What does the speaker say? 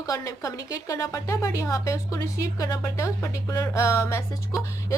Communicate करना पड़ता है, बट यहाँ पे उसको रिसीव करना पड़ता है उस पर्टिकुलर मैसेज को।